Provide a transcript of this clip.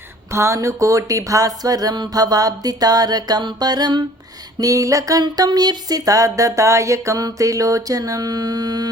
భానుకోటి భాస్వరం భవాబ్దితారకం పరం నీలకంఠం ఈప్సితార్థదాయకం త్రిలోచనం.